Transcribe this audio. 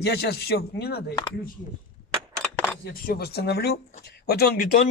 Я сейчас все, не надо, ключ есть. Сейчас я все восстановлю. Вот он говорит, он.